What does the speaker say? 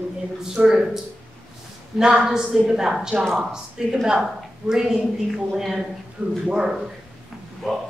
And sort of not just think about jobs, think about bringing people in who work. Well,